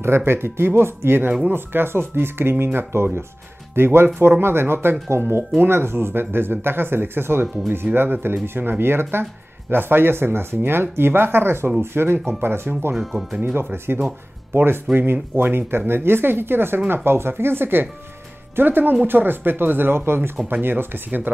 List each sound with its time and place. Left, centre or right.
0.0 s speech: right
12.9 s speech: centre
13.6 s speech: right